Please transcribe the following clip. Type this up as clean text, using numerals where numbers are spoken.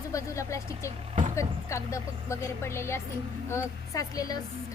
आजूबाजूला प्लास्टिकचे कागद वगैरे पडलेले असतील, साचलेलं.